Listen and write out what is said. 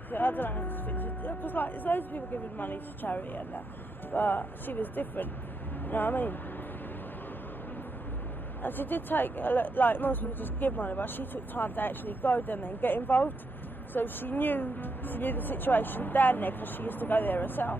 I don't know, because like there's loads of people giving money to charity and that, but she was different, you know what I mean? And she did take, like most people just give money, but she took time to actually go down there and get involved. So she knew the situation down there because she used to go there herself.